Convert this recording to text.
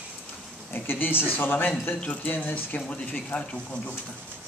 Que dice solamente: tú tienes que modificar tu conducta.